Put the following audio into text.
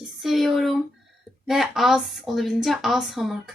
Seviyorum. Ve az, olabildiğince az hamur.